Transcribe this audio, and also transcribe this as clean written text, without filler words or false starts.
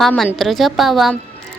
हा मंत्र जपावा.